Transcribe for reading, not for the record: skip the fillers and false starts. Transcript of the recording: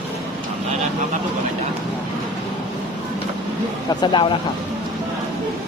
ได้นะครับรับลูกอะไรจ๊ะ กับสะเดานะคะ